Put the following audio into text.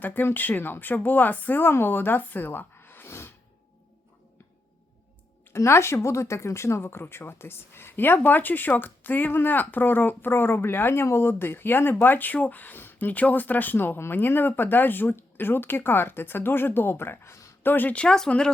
Таким чином, щоб була сила, молода сила. Наші будуть таким чином викручуватись. Я бачу, що активне проробляння молодих. Я не бачу нічого страшного. Мені не випадають жуткі карти. Це дуже добре. В той же час вони